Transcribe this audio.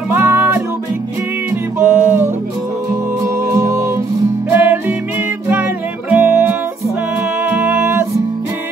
Armário, biquíni, bolo. Ele me traz lembranças.